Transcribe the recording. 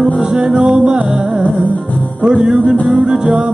Ain't no man, but you can do the job.